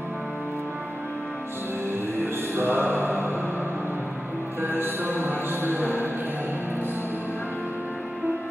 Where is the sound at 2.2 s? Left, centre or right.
Right.